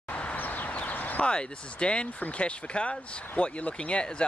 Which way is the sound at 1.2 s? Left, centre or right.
Left.